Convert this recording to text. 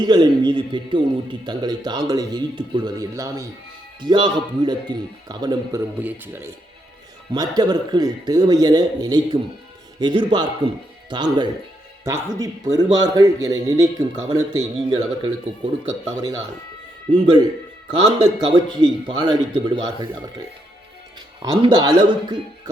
பொறிகளின் மீது பெட்ரோல் ஊற்றி தங்களை தாங்களே எரித்துக் கொள்வது எல்லாமே தியாக பீடத்தில் கவனம் பெறும் முயற்சிகளே. மற்றவர்கள் தேவையென நினைக்கும், எதிர்பார்க்கும், தாங்கள் தகுதி பெறுவார்கள் என நினைக்கும் கவனத்தை நீங்கள் அவர்களுக்கு கொடுக்க தவறினால் உங்கள் காந்த கவர்ச்சியை பாழடித்து விடுவார்கள் அவர்கள். அந்த அளவுக்கு.